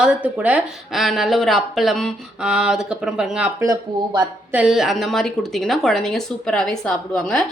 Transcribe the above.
சாதத்து கூட நல்ல ஒரு அப்பளம், அதுக்கப்புறம் பாருங்கள் அப்பளப்பூ, வத்தல் அந்த மாதிரி கொடுத்தீங்கன்னா குழந்தைங்க சூப்பராகவே சாப்பிடுவாங்க.